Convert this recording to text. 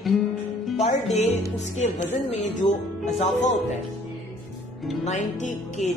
Per day उसके वजन में जो इजाफा होता है 90 kg।